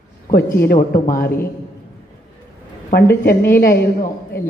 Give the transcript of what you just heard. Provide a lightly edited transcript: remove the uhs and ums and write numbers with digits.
കൊച്ചിയിലോട്ട് മാറി. പണ്ട് ചെന്നൈയിലായിരുന്നു.